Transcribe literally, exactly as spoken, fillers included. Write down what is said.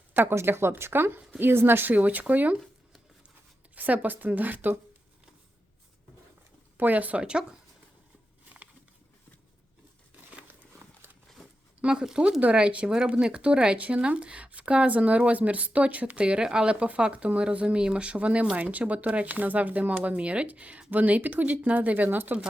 Також для хлопчика із нашивочкою. Все по стандарту. Поясочок. Тут, до речі, виробник Туреччина, вказано розмір сто чотири, але по факту ми розуміємо, що вони менші, бо Туреччина завжди мало мірить. Вони підходять на дев'яносто два.